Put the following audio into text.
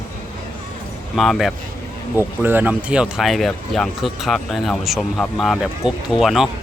มาแบบ บุกเรือนำเที่ยวไทยแบบอย่างคึกคักเลยนะท่านผู้ชมครับมาแบบกรุ๊ปทัวร์เนาะ